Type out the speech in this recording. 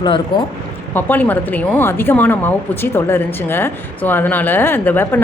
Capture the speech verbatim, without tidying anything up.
இருக்கும். பப்பாளி மரத்துலேயும் அதிகமான மாவுப்பூச்சி தொல்லை இருந்துச்சுங்க. ஸோ அதனால் இந்த வேப்ப.